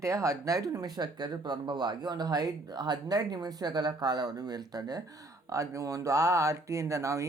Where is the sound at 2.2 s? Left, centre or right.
Right.